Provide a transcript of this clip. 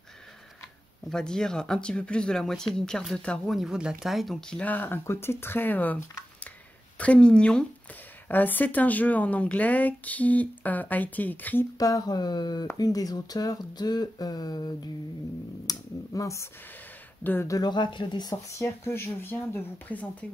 On va dire un petit peu plus de la moitié d'une carte de tarot au niveau de la taille. Donc il a un côté très, très mignon. C'est un jeu en anglais qui a été écrit par une des auteurs de l'oracle des sorcières que je viens de vous présenter.